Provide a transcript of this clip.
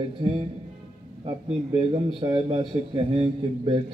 बैठें, अपनी बेगम साहिबा से कहें कि बैठें।